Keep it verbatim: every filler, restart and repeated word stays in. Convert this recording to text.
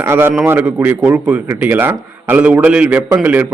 சாதாரணமாக இருக்கக்கூடிய கொழுப்பு கட்டிகளா அல்லது உடலில் வெப்பங்கள் ஏற்ப.